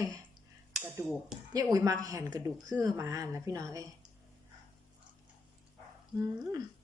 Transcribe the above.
กระดูกยายอุ๋ยมักแห่นกระดูกคือหมานะพี่น้องเอ้ย